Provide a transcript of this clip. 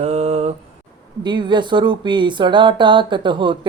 दिव्य स्वरूपी सडा टाकत होते.